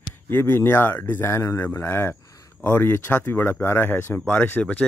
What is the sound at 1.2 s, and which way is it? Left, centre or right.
Speech, left.